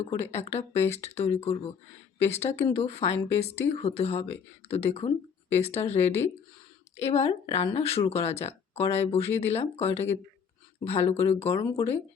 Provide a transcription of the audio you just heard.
করে একটা পেস্ট তৈরি করব। পেস্টটা কিন্তু ফাইন পেস্টই হতে হবে। তো দেখুন, পেস্টটা রেডি। এবার রান্না শুরু করা যাক। কড়াই বসিয়ে দিলাম। কড়াইটাকে ভালো করে গরম করে।